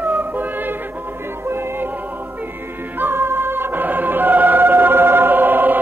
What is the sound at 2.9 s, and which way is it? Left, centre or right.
Music, right.